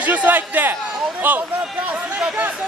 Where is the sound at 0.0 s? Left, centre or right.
Right.